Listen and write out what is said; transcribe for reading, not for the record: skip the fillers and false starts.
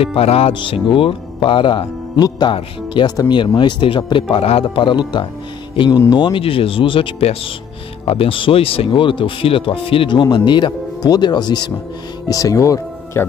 Preparado, Senhor, para lutar, que esta minha irmã esteja preparada para lutar. Em o nome de Jesus eu te peço. Abençoe, Senhor, o teu filho, a tua filha, de uma maneira poderosíssima. E, Senhor, que a